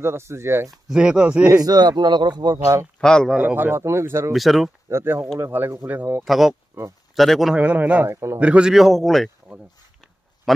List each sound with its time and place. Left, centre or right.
0.0 s speech: right
0.7 s speech: centre
1.0 s speech: centre
1.5 s speech: right
3.0 s a man's voice: centre
3.3 s speech: right
4.3 s a man's voice: centre
4.8 s speech: right
6.2 s a man's voice: centre
6.7 s speech: right
7.2 s a man's voice: centre
7.5 s speech: centre
8.1 s speech: right
8.4 s a man's voice: centre